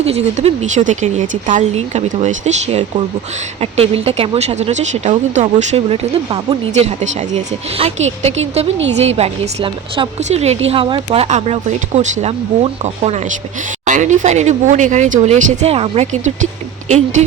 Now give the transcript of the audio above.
কিছু কিন্তু আমি মিশো থেকে নিয়েছি, তার লিঙ্ক আমি তোমাদের সাথে শেয়ার করব। আর টেবিলটা কেমন সাজানো হয়েছে সেটাও কিন্তু অবশ্যই বলে, কিন্তু বাবু নিজের হাতে সাজিয়েছে। আর কেকটা কিন্তু আমি নিজেই বানিয়েছিলাম। সব কিছু রেডি হওয়ার পর আমরা ওয়েট করছিলাম বোন কখন আসবে। ফাইনালি বোন এখানে চলে এসেছে। আর আমরা কিন্তু ঠিক এন্ট্রি।